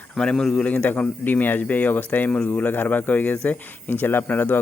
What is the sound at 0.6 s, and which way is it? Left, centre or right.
Speech, left.